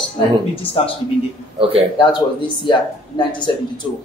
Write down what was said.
Na di British Council i bin de. Okay. That was this year, 1972.